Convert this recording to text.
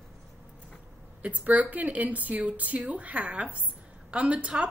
It's broken into two halves. On the top